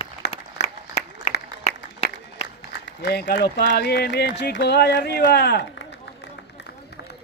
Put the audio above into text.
Bien, Carlos Paz, bien, bien, chicos, dale arriba.